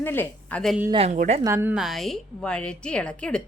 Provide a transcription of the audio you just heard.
അല്ലേ, അതെല്ലാം കൂടെ നന്നായി വഴറ്റി ഇളക്കി എടുത്തു.